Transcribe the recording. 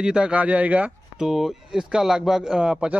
तक आ जाएगा। तो इसका लगभग 50।